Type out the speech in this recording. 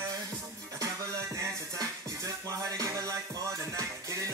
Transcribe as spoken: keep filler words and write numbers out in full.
A couple of dancer type. She took my heart and gave it life for the night. Didn't.